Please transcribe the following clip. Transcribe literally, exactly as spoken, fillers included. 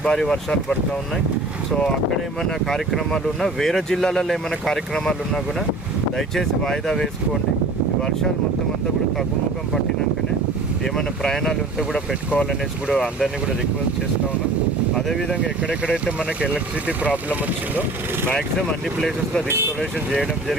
భారీ వర్షాలు పడుతూ ఉన్నాయి. సో అక్కడ ఏమైనా కార్యక్రమాలు ఉన్నా, వేరే జిల్లాలలో ఏమైనా కార్యక్రమాలు ఉన్నా కూడా దయచేసి వాయిదా వేసుకోండి. ఈ వర్షాలు మొత్తం అంతా కూడా తగ్గుముఖం పట్టినాకనే ఏమైనా ప్రయాణాలు ఉంటే కూడా పెట్టుకోవాలనేసి కూడా అందరినీ కూడా రిక్వెస్ట్ చేస్తూ ఉన్నాం. అదేవిధంగా ఎక్కడెక్కడైతే మనకి ఎలక్ట్రిసిటీ ప్రాబ్లం వచ్చిందో, మ్యాక్సిమం అన్ని ప్లేసెస్లో రిస్టోరేషన్ చేయడం జరిగింది.